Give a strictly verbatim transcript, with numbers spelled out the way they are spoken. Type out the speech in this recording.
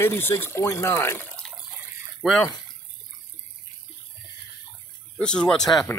eighty-six point nine. Well, this is what's happening.